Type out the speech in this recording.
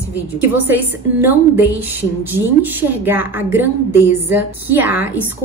Vídeo. Que vocês não deixem de enxergar a grandeza que há escondida.